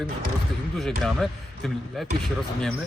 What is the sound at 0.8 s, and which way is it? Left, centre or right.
Speech, centre.